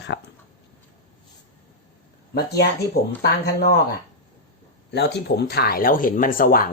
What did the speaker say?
ครับ เมื่อกี้ที่ผมตั้งข้างนอกอ่ะ แล้วที่ผมถ่ายแล้วเห็นมันสว่าง